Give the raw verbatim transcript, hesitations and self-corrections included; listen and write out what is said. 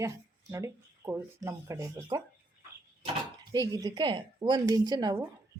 ನೋಡಿ, ಕೋಲ್ ನಮ್ಮ ಕಡೆ ಇರಬೇಕು. ಈಗ ಇದಕ್ಕೆ ಒಂದು ಇಂಚು ನಾವು.